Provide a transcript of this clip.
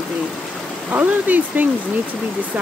be? All of these things need to be decided.